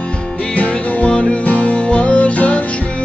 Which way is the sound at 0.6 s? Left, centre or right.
Left.